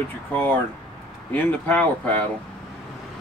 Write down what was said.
Put your card in the power paddle.